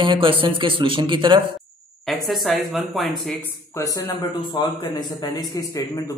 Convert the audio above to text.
हैं क्वेश्चंस के सॉल्यूशन की तरफ। Exercise 1.6 question number 2 solve करने से पहले इसकी स्टेटमेंट।